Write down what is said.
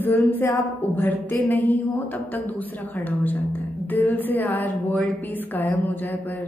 जुल्म से आप उभरते नहीं हो तब तक दूसरा खड़ा हो जाता है। दिल से यार वर्ल्ड पीस कायम हो जाए, पर।